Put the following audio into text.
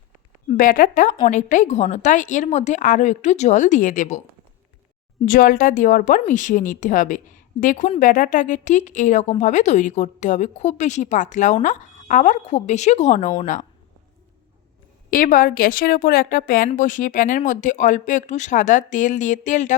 ব্যাটারটা অনেকটাই ঘন, তাই এর মধ্যে আরও একটু জল দিয়ে দেব। জলটা দেওয়ার পর মিশিয়ে নিতে হবে। দেখুন, ব্যাটারটাকে ঠিক এইরকমভাবে তৈরি করতে হবে, খুব বেশি পাতলাও না, আবার খুব বেশি ঘনও না। এবার গ্যাসের ওপর একটা প্যান বসিয়ে প্যানের মধ্যে অল্প একটু সাদা তেল দিয়ে তেলটা